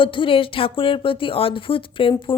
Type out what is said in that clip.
মথুরের ঠাকুরের প্রতি অদ্ভুত প্রেমপূর্ণ।